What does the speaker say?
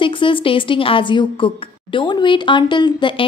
6 is tasting as you cook. Don't wait until the